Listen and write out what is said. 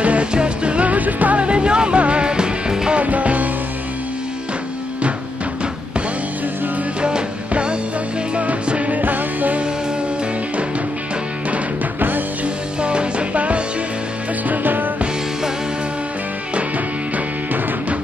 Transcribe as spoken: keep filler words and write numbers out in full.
They're just illusions piling in your mind. Oh no. Want to live your life like a martini anthem. Right you always about you, Mister Nice.